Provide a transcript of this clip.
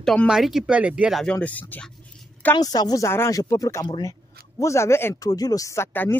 Ton mari qui paie les billets d'avion de Cynthia. Quand ça vous arrange, peuple camerounais, vous avez introduit le satanisme.